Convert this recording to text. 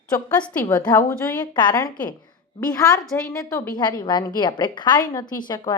ચોક્કસથી વધાવવું જોઈએ, કારણ કે બિહાર જઈને તો બિહારી વાનગી આપણે ખાઈ નથી શકવાના.